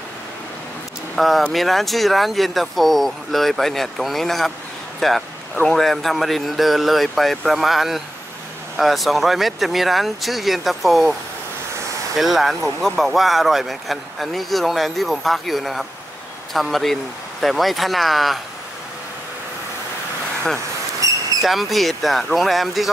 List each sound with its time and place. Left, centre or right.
1.1 s speech: centre
12.2 s speech: centre
20.5 s a sound: right
21.4 s speech: centre